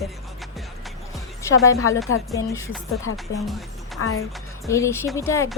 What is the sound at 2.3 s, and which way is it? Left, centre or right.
Speech, centre.